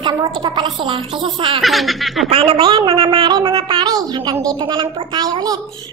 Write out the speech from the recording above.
Kamuti pa pala sila kaysa sa akin. O paano ba yan mga mare, mga pare? Hanggang dito na lang po tayo ulit.